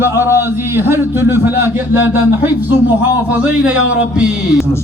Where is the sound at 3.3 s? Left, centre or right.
Centre.